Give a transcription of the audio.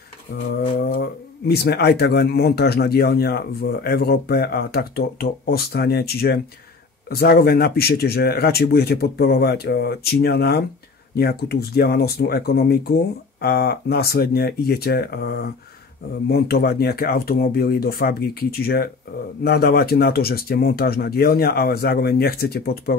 My sme aj tak len montážna dielňa v Európe a takto to ostane. Čiže zároveň napíšete, že radšej budete podporovať Číňana, nejakú tú vzdialenostnú ekonomiku a následne idete montovať nejaké automobily do fabriky. Čiže nadávate na to, že ste montážna dielňa, ale zároveň nechcete podporovať.